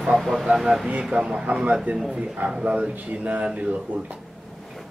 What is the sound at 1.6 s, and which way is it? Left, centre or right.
Speech, right.